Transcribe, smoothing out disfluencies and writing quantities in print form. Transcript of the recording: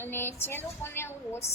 અને જે લોકોને.